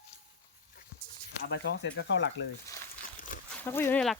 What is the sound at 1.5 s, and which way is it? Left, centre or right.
Speech, left.